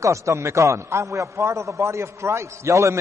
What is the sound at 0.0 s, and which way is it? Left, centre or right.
A man's voice, right.